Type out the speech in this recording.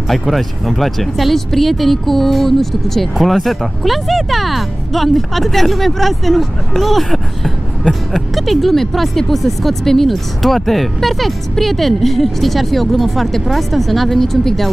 Ai curaj, îmi place. Îți alegi prietenii cu nu știu cu ce. Cu lanseta. Cu lanseta! Doamne, atâtea glume proaste, nu. Nu. Câte glume proaste poți să scoți pe minut? Toate! Perfect, prieten! Știi ce ar fi o glumă foarte proastă? Să n-avem niciun pic de